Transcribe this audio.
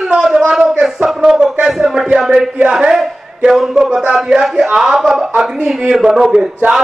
नौजवानों के सपनों को कैसे मटियामेट किया है कि उनको बता दिया कि आप अब अग्निवीर बनोगे। 4